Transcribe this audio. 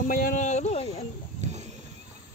Mamaya na ano, ayan.